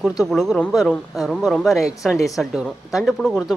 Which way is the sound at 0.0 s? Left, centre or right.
Centre.